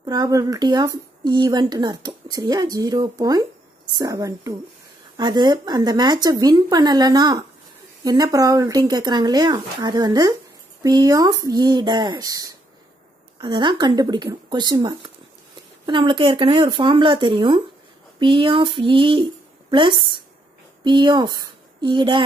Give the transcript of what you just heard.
Probability of ஈவெண்ட்னு அர்த்தம், சரியா? 0.72. அது அந்த மேட்சை வின் பண்ணலைன்னா என்ன ப்ராபபிலிட்டின்னு கேட்குறாங்க இல்லையா? அது வந்து P of E dash. அதை தான் கண்டுபிடிக்கணும், கொஸ்டின் மார்க். இப்போ நம்மளுக்கு ஏற்கனவே ஒரு ஃபார்முலா தெரியும், P of E plus P of E dash.